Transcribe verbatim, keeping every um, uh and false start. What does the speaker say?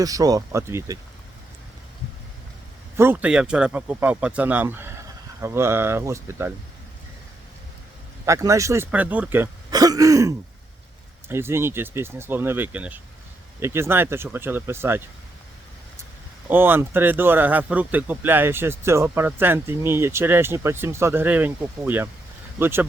Що отвітить? Фрукти я вчора покупав пацанам в е, госпіталь. Так знайшлись придурки. Извините, з пісні слов не викинеш. Які, знаєте, що почали писати? Он втридорога фрукти купляє, ще з цього процент іміє, черешні по сімсот гривень купує. Лучше.